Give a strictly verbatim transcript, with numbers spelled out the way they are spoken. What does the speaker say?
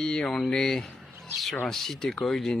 On est sur un site école.